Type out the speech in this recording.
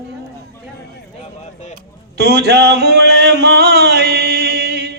तुझ्यामुळे माई.